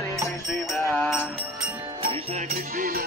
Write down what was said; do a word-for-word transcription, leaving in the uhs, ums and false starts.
Krishna, Krishna Krishna.